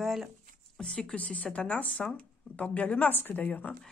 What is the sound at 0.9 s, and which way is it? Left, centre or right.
A man's voice, left.